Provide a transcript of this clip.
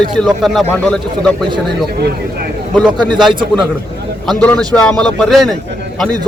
लोकांना भांडवलाचे सुद्धा पैसे नाही लोकांना, मग लोकांनी जायचं कुणाकडं? आंदोलनाशिवाय आम्हाला पर्याय नाही. आणि.